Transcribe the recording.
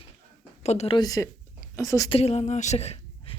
По дорозі зустріла наших.